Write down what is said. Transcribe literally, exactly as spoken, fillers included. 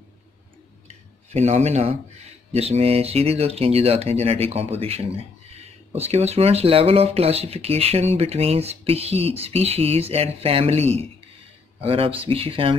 Phenomena जिसमें series of changes आते हैं जेनेटिक कॉम्पोजिशन में। उसके बाद students, level of classification between species and family. अगर आप स्पीशी फैमिली।